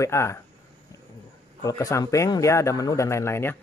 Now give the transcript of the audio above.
WA. Kalau ke samping dia ada menu dan lain-lain ya.